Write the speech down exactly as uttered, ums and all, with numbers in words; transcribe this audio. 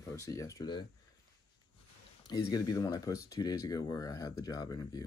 Posted yesterday is gonna be the one I posted two days ago where I had the job interview.